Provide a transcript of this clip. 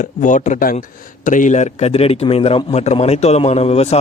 Water tank, trailer, கதிரடிக்கும் இயந்திரம் மற்றும் அனைத்து விதமான விவசாய.